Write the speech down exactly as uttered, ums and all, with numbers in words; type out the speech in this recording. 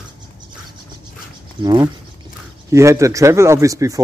No. He had a travel office before.